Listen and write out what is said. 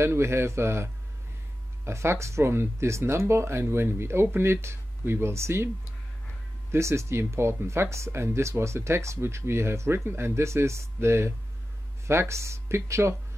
Then we have a fax from this number, and when we open it, we will see this is the important fax, and this was the text which we have written, and this is the fax picture.